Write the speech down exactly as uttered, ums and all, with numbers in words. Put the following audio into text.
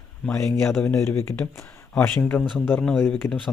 മയങ്ക് യാദവിന് ഒരു വിക്കറ്റും വാഷിങ്ടൺ സുന്ദറിന് ഒരു വിക്കറ്റും.